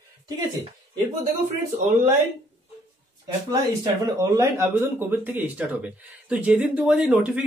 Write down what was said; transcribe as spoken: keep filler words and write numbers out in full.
ঠিক আছে? এরপর দেখো friends, online apply start, মানে অনলাইন আবেদন কবে থেকে স্টার্ট হবে? তো যেদিন তোমাদের নোটিফিকেশন।